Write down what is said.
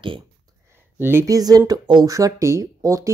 লিপিজেন্ট ঔষধটি অতি